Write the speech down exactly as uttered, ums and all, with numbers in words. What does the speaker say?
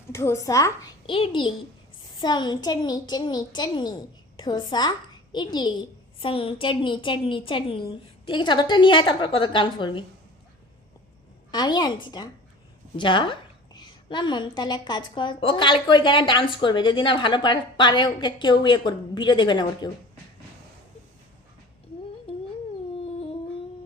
Dosa idli song চাটনি চাটনি চাটনি, dosa idli song চাটনি চাটনি চাটনি। তুই আগে চাদরটা নিয়ে আয়, তারপর কত গান করবি। আমি আনছি না। যা। মাম্মাম, তাহলে এক কাজ কর। ও কালকে ওই গানে ডান্স করবে, যদি না ভালো পারে পারে ওকে কেউ ইয়ে করবে, ভিডিও দেখবে না ওর কেউ।